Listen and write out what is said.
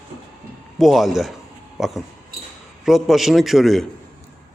Bu halde. Bakın. Rot başının körüğü.